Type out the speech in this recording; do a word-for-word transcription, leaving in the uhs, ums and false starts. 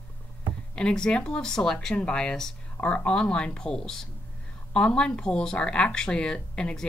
An example of selection bias are online polls. Online polls are actually an example.